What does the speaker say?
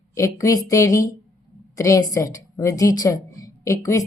21 તેરી 63, વધી 6. 21.